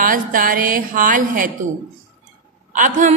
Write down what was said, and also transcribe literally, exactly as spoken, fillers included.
राजदार हाल है तू। अब हम।